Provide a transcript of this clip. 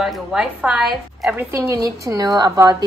Your Wi-Fi, everything you need to know about